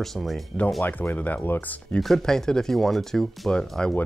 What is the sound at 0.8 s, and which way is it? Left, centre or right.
Speech, left.